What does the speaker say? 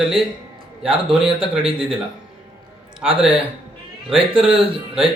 ಅಲ್ಲಿ ಯಾರು ಧ್ವನಿ ಎತ್ತಕ್ಕೆ ರೆಡಿ ಇದ್ದಿದ್ದಿಲ್ಲ. ಆದರೆ ರೈತರ.